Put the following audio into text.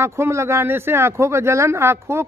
आंखों में लगाने से आंखों का जलन, आंखों।